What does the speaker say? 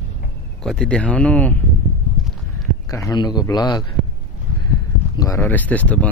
कति देखाउनु काठमाडौँको भ्लग, घरहरू यस्तो यस्तो।